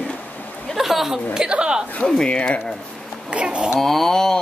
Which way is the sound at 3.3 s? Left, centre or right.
Centre.